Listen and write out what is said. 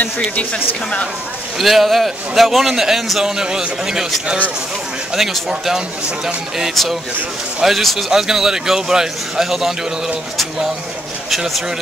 For your defense to come out. Yeah, that one in the end zone, I think it was fourth down and 8. So I was gonna let it go, but I held on to it a little too long. Should have threw it.